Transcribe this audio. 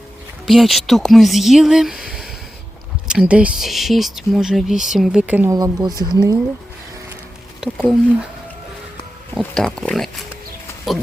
5 штук ми з'їли. Десь 6, може 8 викинула, бо згнили. В такому. Отак вони.